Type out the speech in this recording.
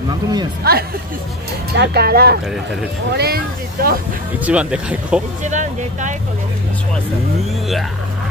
なんとも言えないです。だからオレンジと一番でかい子。一番でかい子です。うわ。